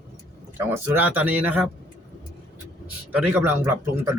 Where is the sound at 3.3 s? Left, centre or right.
Centre.